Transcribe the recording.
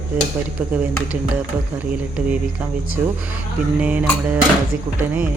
പരിപ്പൊക്കെ വെന്തിട്ടുണ്ട്. അപ്പോൾ കറിയിലിട്ട് വേവിക്കാൻ വെച്ചു. പിന്നെ നമ്മുടെ റാസിക്കുട്ടന്.